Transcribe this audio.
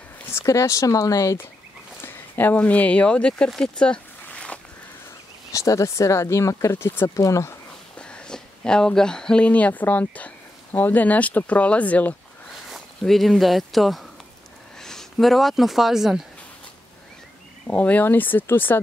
Skrešem, ali ne ide. Evo mi je i ovde krtica. Šta da se radi, ima krtica puno. Evo ga, linija fronta. Ovde je nešto prolazilo. Vidim da je to verovatno fazan. Oni se tu sad